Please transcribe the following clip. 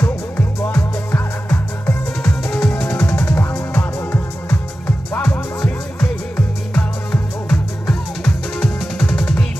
님과 함께 살아가. 광화문 광무측의 민마수도.